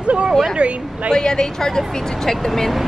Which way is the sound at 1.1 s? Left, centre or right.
Left.